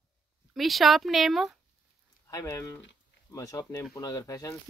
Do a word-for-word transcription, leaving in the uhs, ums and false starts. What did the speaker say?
Me shop name? Hi ma'am, మా shop name పునాగర్ fashions.